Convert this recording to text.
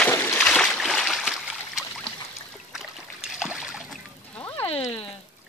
Toll.